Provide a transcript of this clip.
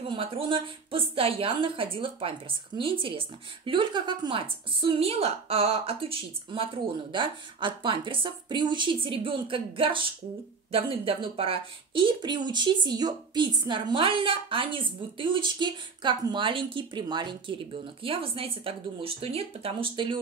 Матрона постоянно ходила в памперсах. Мне интересно, Лёлька как мать сумела отучить Матрону, да, от памперсов, приучить ребенка к горшку, давным-давно пора, и приучить ее пить нормально, а не с бутылочки, как маленький-прималенький ребенок. Я, вы знаете, так думаю, что нет, потому что